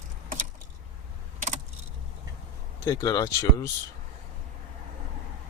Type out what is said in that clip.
Tekrar açıyoruz.